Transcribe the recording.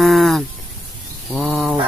Wow.